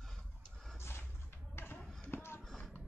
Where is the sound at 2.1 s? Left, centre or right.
Left.